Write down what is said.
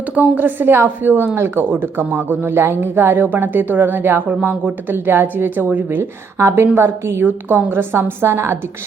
Youth കോൺഗ്രസിലെ അഭ്യൂഹങ്ങൾക്ക് ഒടുക്കമാകുന്നു. ലൈംഗികാരോപണത്തെ തുടർന്ന് രാഹുൽ മാങ്കൂട്ടത്തിൽ രാജിവെച്ച ഒഴിവിൽ അബിൻ വർക്കി യൂത്ത് കോൺഗ്രസ് സംസ്ഥാന.